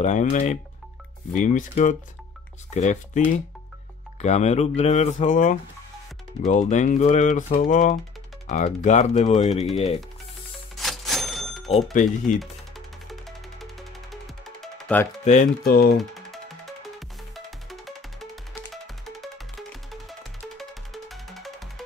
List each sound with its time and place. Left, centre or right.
0.0 s speech: left
4.2 s speech: left
10.8 s cash register: centre
11.9 s speech: left
14.4 s music: centre
15.2 s speech: left
16.0 s music: centre